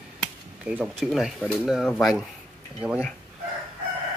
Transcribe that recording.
Cái dòng chữ này và đến vành các bác nhé.